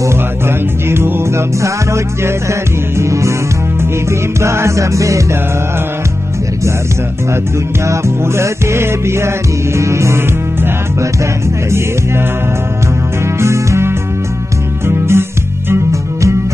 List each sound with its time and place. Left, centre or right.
0.8 s music: right
3.0 s music: right
4.4 s music: right
7.8 s music: right
13.4 s music: right
15.7 s music: right